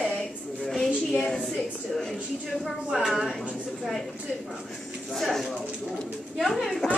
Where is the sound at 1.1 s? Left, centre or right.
Centre.